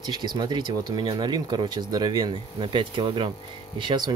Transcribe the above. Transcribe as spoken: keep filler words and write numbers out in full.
Ребятишки, смотрите, вот у меня налим, короче, здоровенный, на пять килограмм. И сейчас у